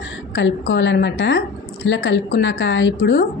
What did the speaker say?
కలుపుకోవాలన్నమాట. ఇలా కలుపుకున్నాక ఇప్పుడు